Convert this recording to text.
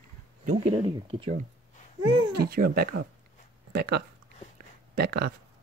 Don't get out of here. Get your own. Get your own. Back off. Back off. Back off.